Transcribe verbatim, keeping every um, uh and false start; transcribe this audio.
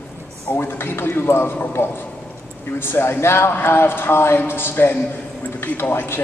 or with the people you love, or both. You would say, I now have time to spend with the people I care.